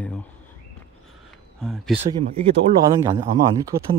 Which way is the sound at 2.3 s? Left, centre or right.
Centre.